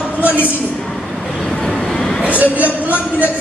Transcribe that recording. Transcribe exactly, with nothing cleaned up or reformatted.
Puluhan di sini. Sembilan puluhan pindah ke.